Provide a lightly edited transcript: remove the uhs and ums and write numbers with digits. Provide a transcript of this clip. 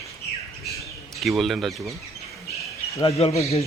কি বললেন রাজ্যপাল? রাজ্যপাল।